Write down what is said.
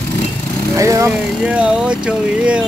Ahí llegamos. Lleva 8 videos.